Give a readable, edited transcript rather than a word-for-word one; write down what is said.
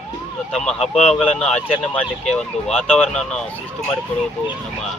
ತಮ್ಮ ಹಬ್ಬಗಳನ್ನು ಆಚರಣೆ ಮಾಡಲಿಕ್ಕೆ ಒಂದು ವಾತಾವರಣವನ್ನು ಸೃಷ್ಟಿ ಮಾಡಿಕೊಡುವುದು ನಮ್ಮ.